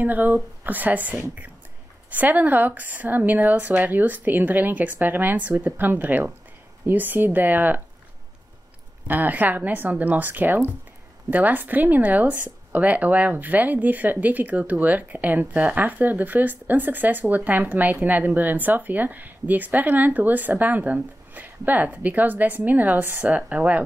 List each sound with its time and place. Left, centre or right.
0.0 s speech: right
9.0 s speech: right